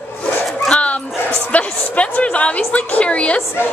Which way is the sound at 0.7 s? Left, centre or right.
Left.